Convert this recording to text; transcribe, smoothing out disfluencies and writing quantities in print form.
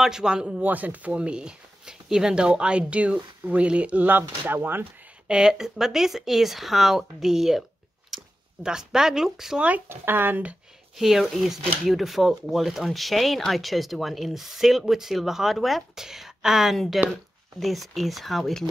Large one wasn't for me, even though I do really love that one. But this is how the dustbag looks like, and here is the beautiful wallet on chain. I chose the one in silver with silver hardware, and this is how it